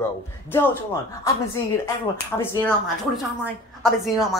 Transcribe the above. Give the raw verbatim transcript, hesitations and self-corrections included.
Deltarune. I've been seeing it everywhere. I've been seeing it on my Twitter timeline. I've been seeing it on my